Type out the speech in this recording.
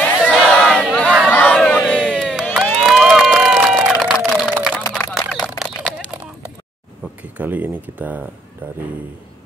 Oke, kali ini kita dari